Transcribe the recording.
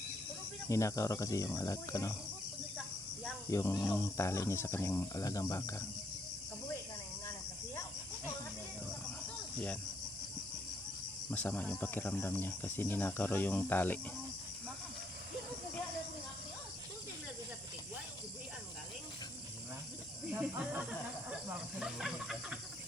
Ninakaw raw kasi yung ano, yung tali niya sa kanyang alagang baka. Yan. Masama yung pakiramdam niya kasi ninakaw raw yung tali.